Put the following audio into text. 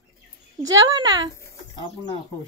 जेवा ना. आपण.